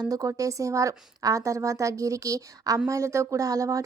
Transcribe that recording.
మందు కొట్టేసేవారు. ఆ తర్వాత గిరికి అమ్మాయిలతో కూడా అలవాటు.